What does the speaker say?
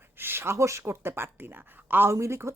সাহস করতে পারতি না। আওয়ামী লীগ।